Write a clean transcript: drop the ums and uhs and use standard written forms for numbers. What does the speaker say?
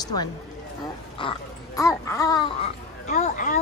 One.